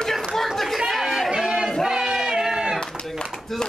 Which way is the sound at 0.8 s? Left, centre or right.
Centre.